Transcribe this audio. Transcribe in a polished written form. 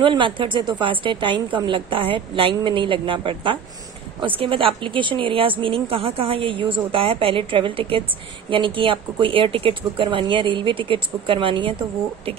Manual method से तो fast है, टाइम कम लगता है, लाइन में नहीं लगना पड़ता। उसके बाद application areas meaning कहाँ कहाँ ये यूज़ होता है। पहले ट्रेवल टिकट्स, यानी कि आपको कोई air tickets book करवानी है, railway tickets book करवानी है, तो वो।